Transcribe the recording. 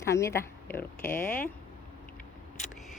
합니다. 이렇게.